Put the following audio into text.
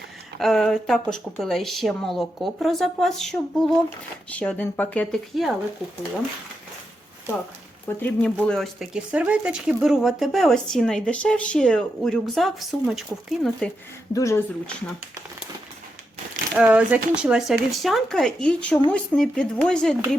Також купила ще молоко про запас, щоб було. Ще один пакетик є, але купила. Так, потрібні були ось такі серветочки. Беру в АТБ, ось ці найдешевші, у рюкзак, в сумочку вкинути, дуже зручно. Закінчилася вівсянка і чомусь не підвозять.